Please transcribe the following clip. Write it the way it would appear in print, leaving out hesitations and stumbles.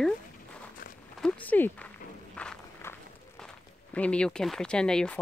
Oopsie. Maybe you can pretend that you're